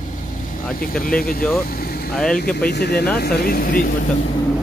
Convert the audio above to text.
आके कर लेके जाओ, आयल के पैसे देना, सर्विस फ्री। ಒಟ್ಟು.